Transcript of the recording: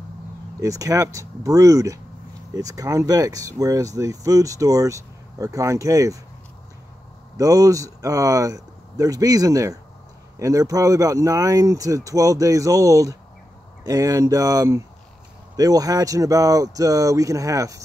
is capped brood. It's convex, whereas the food stores are concave. Those, there's bees in there, and they're probably about 9 to 12 days old, and they will hatch in about a week and a half.